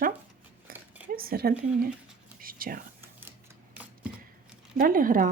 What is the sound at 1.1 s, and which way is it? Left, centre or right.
Speech, right.